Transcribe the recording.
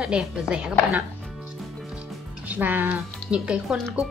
Đẹp và rẻ các bạn ạ. Và những cái khuôn cúc.